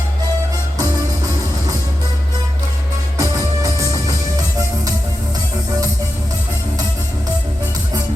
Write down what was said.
(no speech)